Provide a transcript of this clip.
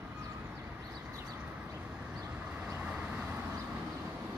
(no speech)